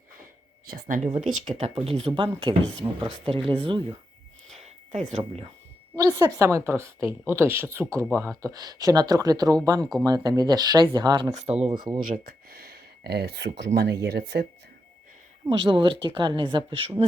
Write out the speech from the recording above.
Зараз налью водички та полізу банки візьму, простерилізую та й зроблю. Ну, рецепт самий простий. Отой, що цукру багато. Що на 3-літрову банку у мене там іде 6 гарних столових ложок цукру. У мене є рецепт. Можливо, вертикальний запишу. Не.